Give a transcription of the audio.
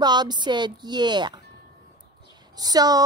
Bob said, yeah. So